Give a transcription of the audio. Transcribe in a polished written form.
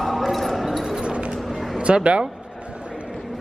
What's up, dog?